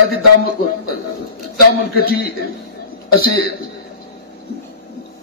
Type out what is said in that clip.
کہ دا ملک ٹی اسہ۔